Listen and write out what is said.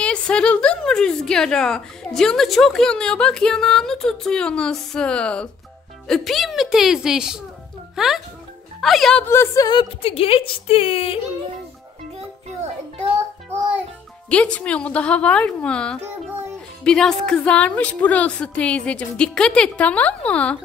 Sarıldın mı rüzgara? Canı çok yanıyor. Bak yanağını tutuyor nasıl. Öpeyim mi teyze? Ha? Ay ablası öptü geçti. Geçmiyor mu? Daha var mı? Biraz kızarmış burası teyzeciğim. Dikkat et, tamam mı?